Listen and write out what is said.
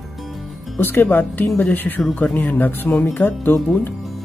उसके बाद 3 बजे से शुरू करनी है नक्स मोमिका 2 बूंद।